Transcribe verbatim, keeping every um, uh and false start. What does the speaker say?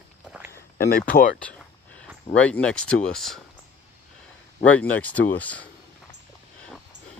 And they parked right next to us. Right next to us.